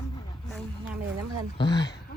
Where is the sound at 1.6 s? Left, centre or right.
Left.